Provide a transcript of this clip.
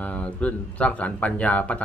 คลื่นสร้างสรรค์ปัญญาพัฒ